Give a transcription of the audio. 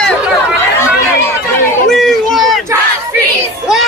We want justice.